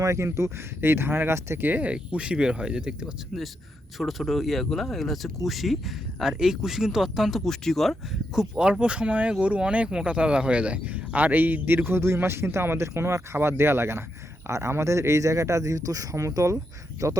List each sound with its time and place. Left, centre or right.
0.0 s speech: right
0.8 s speech: right
1.6 s speech: right
1.9 s speech: right
3.9 s speech: centre
7.3 s speech: centre
8.4 s speech: centre; by 17.2 s right